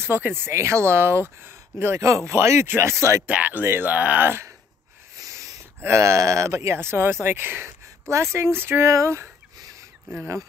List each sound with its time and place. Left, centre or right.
0.0 s speech: right
3.3 s speech: right
5.1 s a sound: right
5.8 s speech: right